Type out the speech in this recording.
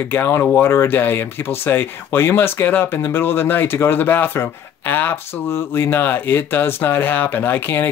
A gallon of water a day, and people say, well, you must get up in the middle of the night to go to the bathroom. Absolutely not. It does not happen. I can't.